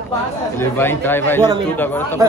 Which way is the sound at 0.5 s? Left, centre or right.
Centre.